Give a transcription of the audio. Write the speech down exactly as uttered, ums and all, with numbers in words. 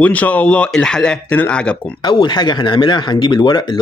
وان شاء الله الحلقة تنال إعجابكم. أول حاجة هنعملها هنجيب الورق اللي.